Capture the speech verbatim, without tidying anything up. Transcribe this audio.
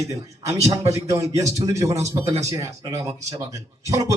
দেন। আমি সাংবাদিক দেওয়ান গিয়াস চৌধুরী যখন হাসপাতালে আসি, আপনারা আমাকে সেবা দেন সর্ব।